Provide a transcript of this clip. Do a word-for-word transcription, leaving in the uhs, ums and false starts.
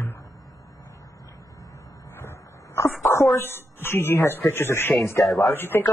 Of course Gigi has pictures of Shane's dad. Why would you think